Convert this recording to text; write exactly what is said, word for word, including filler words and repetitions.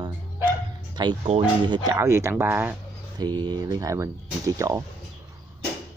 Thay côn gì hay chảo gì chẳng ba thì liên hệ mình, mình chỉ chỗ.